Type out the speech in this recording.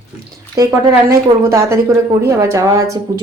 তো এই কটা রান্নাই করবো, তাড়াতাড়ি করে করি, আবার যাওয়া আছে পুজো।